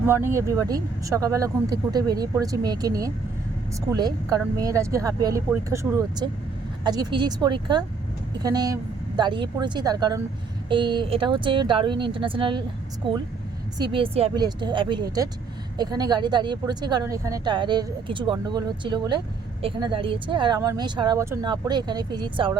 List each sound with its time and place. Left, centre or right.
0.0 s speech: centre
13.7 s speech: centre